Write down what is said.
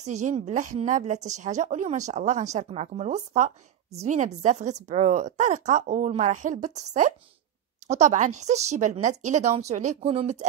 أكسجين بلا حنة بلا حتى شي حاجة. واليوم ان شاء الله غنشارك معكم الوصفة زوينة بزاف، غير تبعوا الطريقة والمراحل بالتفصيل. وطبعا حتى الشيبة البنات الا داومتوا عليه كونوا.